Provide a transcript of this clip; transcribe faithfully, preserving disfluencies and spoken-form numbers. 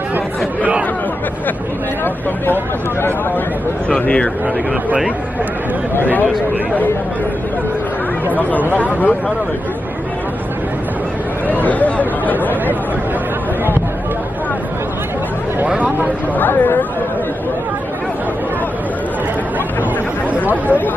So here, are they gonna play? They just played.